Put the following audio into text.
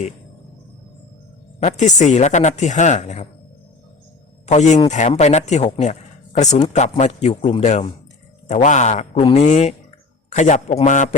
นัดที่ 4 แล้วก็นัดที่ 5 นะครับ พอยิงแถมไปนัดที่ 6 เนี่ย กระสุนกลับมาอยู่กลุ่มเดิม แต่ว่ากลุ่มนี้ ขยับออกมาเป็น